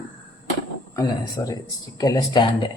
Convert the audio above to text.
അല്ല sorry, സ്റ്റിക്കല്ല, stand.